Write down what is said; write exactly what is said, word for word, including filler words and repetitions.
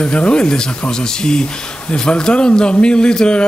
Cargo él de esas cosas. Si le faltaron dos mil litros de